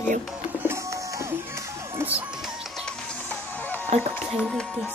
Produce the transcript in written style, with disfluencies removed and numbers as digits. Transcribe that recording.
I could play like this.